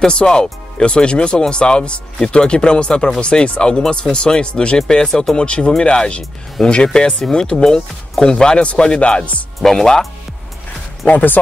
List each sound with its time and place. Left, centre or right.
0.0 s speech: centre
9.6 s speech: centre
11.1 s speech: left